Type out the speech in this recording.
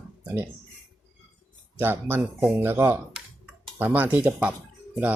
อันนี้ จะมั่นคงแล้วก็ สามารถที่จะปรับเวลา